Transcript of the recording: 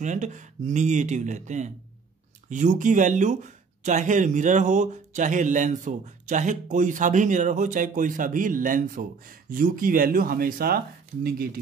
Student negative लेते हैं। You की वैल्यू चाहे मिरर हो चाहे लेंस हो, चाहे कोई सा भी मिरर हो चाहे कोई सा भी लेंस हो, यू की वैल्यू हमेशा निगेटिव।